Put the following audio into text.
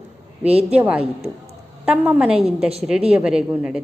ವೇದ್ಯವಾಯಿತು. ತಮ್ಮ ಮನೆಯಿಂದ ಶಿರಡಿಯವರೆಗೂ ನಡೆದ.